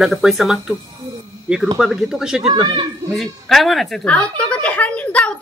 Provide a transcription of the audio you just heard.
आता पैसा मागतो, 1 रुपया बी घेतो का शेतीत? म्हणजे काय म्हणायचंय तुला? अहो, तो का ते हरणीन.